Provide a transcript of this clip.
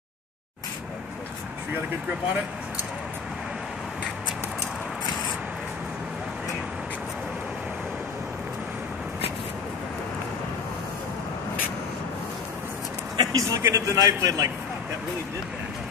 You got a good grip on it? He's looking at the knife blade like, fuck, that really did that.